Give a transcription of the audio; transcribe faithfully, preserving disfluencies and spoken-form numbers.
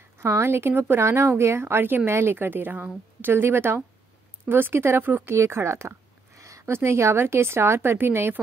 हाँ, लेकिन वो पुराना हो गया और ये मैं लेकर दे रहा हूँ। जल्दी बताओ। वो उसकी तरफ रुख किए खड़ा था। उसने यावर के इसरार पर भी नए फ़ोन।